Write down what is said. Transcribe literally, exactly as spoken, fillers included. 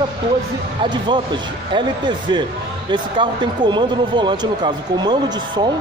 quatorze Advantage L T Z. Esse carro tem comando no volante, no caso, comando de som.